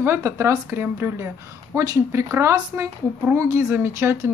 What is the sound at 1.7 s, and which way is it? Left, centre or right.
A woman's voice, right.